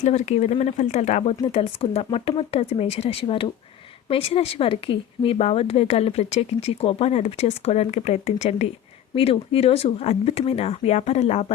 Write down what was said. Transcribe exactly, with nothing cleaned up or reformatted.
వారికి ఏ విధమైన ఫలితాలు రాబోతుందో తెలుసుకుందాం. మొట్టమొదటి రాశి మేషరాశి వారు. మేషరాశి వారికి మీ భావోద్వేగాలను, ప్రత్యేకించి కోపాన్ని అదుపు చేసుకోవడానికి ప్రయత్నించండి. మీరు ఈరోజు అద్భుతమైన వ్యాపార లాభాలు.